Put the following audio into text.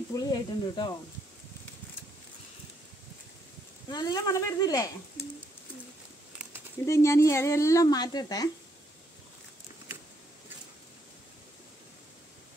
പുളിയായിട്ടുണ്ട് കേട്ടോ. നല്ല മണം വരുന്നില്ലേ? ഇത് ഞാൻ ഈ ഇലയെല്ലാം മാറ്റട്ടെ.